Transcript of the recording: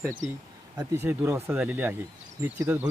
त्याची अतिशय दुरवस्था झालेली आहे. निश्चितच.